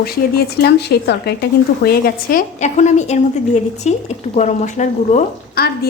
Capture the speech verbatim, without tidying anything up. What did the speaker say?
বসিয়ে দিয়েছিলাম সেই তরকারিটা কিন্তু হয়ে গেছে। এখন আমি এর মধ্যে দিয়ে দিচ্ছি একটু গরম মশলার গুঁড়ো আর দিয়ে।